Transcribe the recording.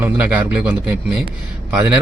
வந்து நான் காருக்குள்ளே வந்துப்பேன் எப்பவுமே. பாதி நேரம்.